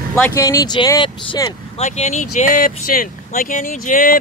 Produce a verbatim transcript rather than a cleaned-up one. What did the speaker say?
Like an Egyptian, like an Egyptian, like an Egyptian.